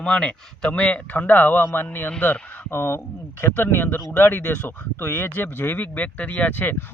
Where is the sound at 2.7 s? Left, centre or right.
Left.